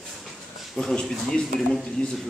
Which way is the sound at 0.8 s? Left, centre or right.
Centre.